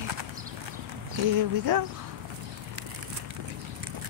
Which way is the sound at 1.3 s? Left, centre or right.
Right.